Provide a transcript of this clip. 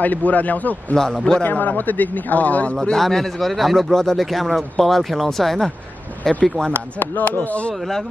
अहिले बोरा ल्याउँछौ? ल ल, बोरा क्यामेरा मात्रै देख्ने खालको गरी पुरै म्यानेज गरेर। हाम्रो ब्रदरले क्यामेरा पवाल खेलाउँछ होइन, एपिक वान हान्छ। ल ल, अब लागौँ।